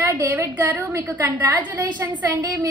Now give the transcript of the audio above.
David గారు, మీకు congratulations అండి.